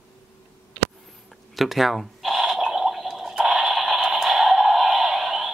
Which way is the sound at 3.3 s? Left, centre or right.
Right.